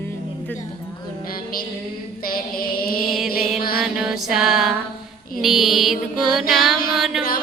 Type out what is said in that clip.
గుణమింతలేదే మనుషా, నీ గుణమును.